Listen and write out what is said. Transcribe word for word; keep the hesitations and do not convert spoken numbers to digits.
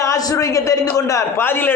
ஆசீர்வதிக்க தெரிந்து கொண்டார். பாதியில்.